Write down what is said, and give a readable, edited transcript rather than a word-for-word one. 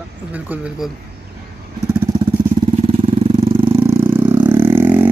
बिल्कुल बिल्कुल।